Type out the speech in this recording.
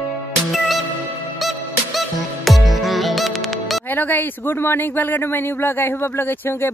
Hello guys, good morning, welcome to my new vlog. I hope आप लोग अच्छे होंगे।